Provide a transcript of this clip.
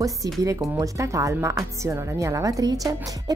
Possibile, con molta calma aziono la mia lavatrice e